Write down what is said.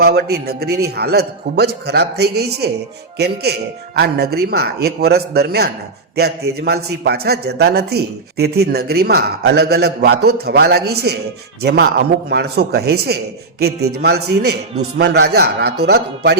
રૂપાવટી નગરીની હાલત ખૂબ જ ખરાબ થઈ ગઈ છે, કેમ કે આ નગરીમાં એક વર્ષ દરમિયાન ત્યાં તેજમાલસિંહ પાછા જતા નથી. તેથી નગરીમાં અલગ અલગ વાતો થવા લાગી છે, જેમાં અમુક માણસો કહે છે કે તેજમાલસિંહને દુશ્મન રાજા રાતોરાત ઉપાડી.